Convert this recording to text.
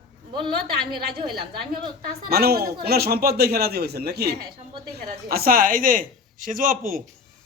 বললো, তা আমি রাজি হইলাম। যে আমি তাছাড়া মানে ওনার সম্পদ দেখে রাজি হয়েছেন নাকি? হ্যাঁ, সম্পদ দেখে রাজি। আচ্ছা, এই যে সেজু আপু,